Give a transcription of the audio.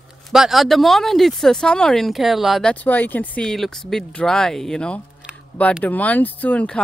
But at the moment it's summer in Kerala, that's why you can see it looks a bit dry, you know. But the monsoon